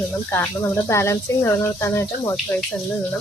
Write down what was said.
നിന്നും, കാരണം നമ്മുടെ ബാലൻസിങ് നിലനിർത്താനായിട്ട് മോയ്സ്ചറൈസറിൽ നിന്നും.